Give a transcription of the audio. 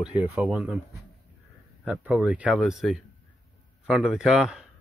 Here if I want them. That probably covers the front of the car.